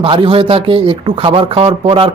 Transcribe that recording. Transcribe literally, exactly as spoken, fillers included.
ভারী হয়ে থাকে, একটু খাবার খাওয়ার পর আর।